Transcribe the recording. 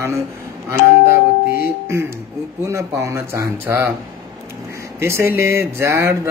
आनन्दानुभूति पुनः पाउन चाहन्छ। त्यसैले जाड।